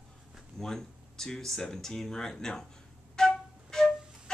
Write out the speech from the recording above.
1, 2, 17 right now.